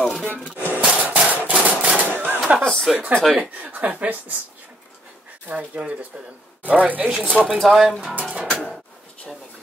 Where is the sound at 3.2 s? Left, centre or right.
Centre.